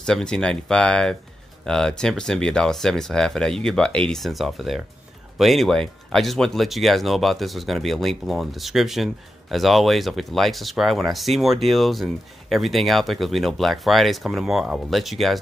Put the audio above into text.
$17.95, 10% be $1.70, so half of that. You get about 80 cents off of there. But anyway, I just wanted to let you guys know about this. There's going to be a link below in the description. As always, don't forget to like, subscribe. When I see more deals and everything out there, because we know Black Friday is coming tomorrow, I will let you guys